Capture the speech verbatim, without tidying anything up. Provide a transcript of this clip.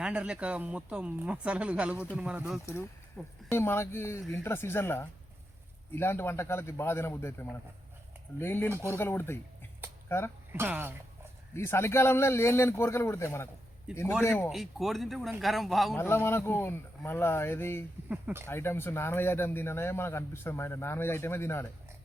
Grinder లెక్క మొత్తం మసాలాలు కలుపుతున్న మన దోస్తులు. మనకి వింటర్ సీజన్లో ఇలాంటి వంటకాలు బాగా తినబుద్ధి అవుతాయి మనకు. లేని లేని కోరికలు పుడతాయి కారా. ఈ చలికాలంలో లేని లేని కోరికలు పుడతాయి మనకు. ఈ కోడి ఎందుకేమో. ఈ కోడి తింటే కూడా గరం బాగుంటుంది. మళ్ళా మనకు మళ్ళా ఏది items non veg item తిననే మనకు అనిపిస్తుంది. మన నాన్ వెజ్ ఐటమే తినాలి.